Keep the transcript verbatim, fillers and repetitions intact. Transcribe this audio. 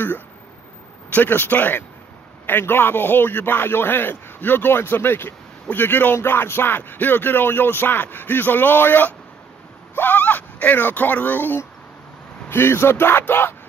Take a stand, and God will hold you by your hand. You're going to make it. When you get on God's side, he'll get on your side. He's a lawyer in a courtroom. He's a doctor.